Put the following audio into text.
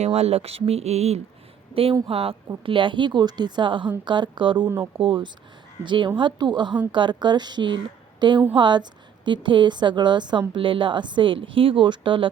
जेव्हा लक्ष्मी येईल तेव्हा कुठल्याही गोष्टीचा अहंकार करू नकोस. जेव्हा तू अहंकार करशील तेव्हाच तिथे सगळं संपलेलं असेल. ही गोष्ट.